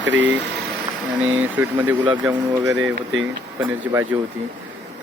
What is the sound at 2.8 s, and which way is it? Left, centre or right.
Speech, right.